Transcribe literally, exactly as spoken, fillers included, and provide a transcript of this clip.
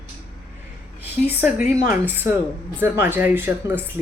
ही सगळी माणसं जर माझ्या आयुष्यात नसली.